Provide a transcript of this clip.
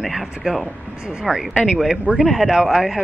I have to go. I'm so sorry. Anyway, we're gonna head out. I